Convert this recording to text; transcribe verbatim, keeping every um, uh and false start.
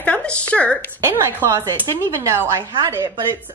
I found this shirt in my closet. Didn't even know I had it, but it's